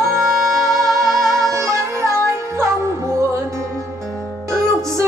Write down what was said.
Mấy ai không buồn lúc.